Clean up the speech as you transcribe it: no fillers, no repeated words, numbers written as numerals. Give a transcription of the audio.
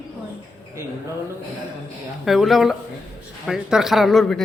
এই উল্টা উল্টা তার খারাপ লড়বি না।